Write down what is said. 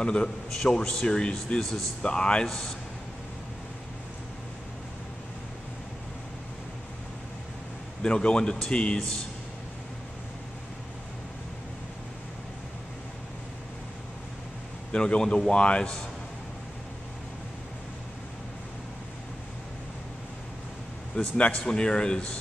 Under the shoulder series, this is the I's. Then it'll go into T's. Then it'll go into Y's. This next one here is